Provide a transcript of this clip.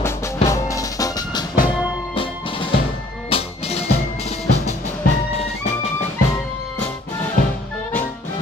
(no speech)